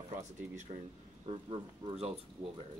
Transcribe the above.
Across the TV screen, results will vary.